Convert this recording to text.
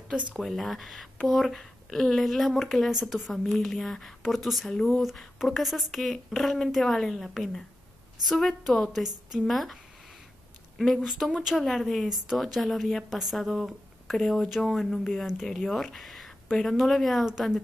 Tu escuela, por el amor que le das a tu familia, por tu salud, por cosas que realmente valen la pena. Sube tu autoestima. Me gustó mucho hablar de esto, ya lo había pasado, creo yo, en un video anterior, pero no lo había dado tan